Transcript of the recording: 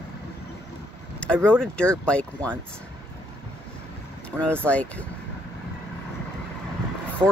I rode a dirt bike once when I was like